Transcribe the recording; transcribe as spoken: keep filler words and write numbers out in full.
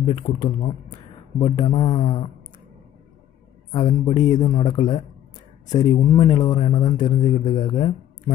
Update கொடுத்துருந்தோம். But ஆனால் அதன்படி எதுவும் நடக்கலை. சரி, உண்மை நிலவரம் என்ன தான் தெரிஞ்சுக்கிறதுக்காக.